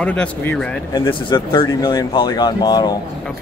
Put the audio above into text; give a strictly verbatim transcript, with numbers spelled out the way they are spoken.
Autodesk VRED. And this is a thirty million polygon model. Okay.